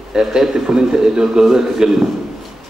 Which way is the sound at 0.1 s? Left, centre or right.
Centre.